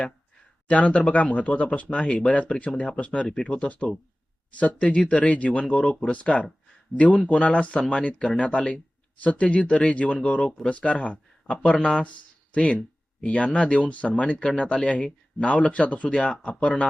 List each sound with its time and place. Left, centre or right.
0.7 s speech: left